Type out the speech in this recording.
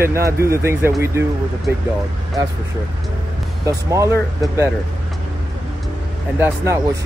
Cannot do the things that we do with a big dog, that's for sure. The smaller, the better. And that's not what she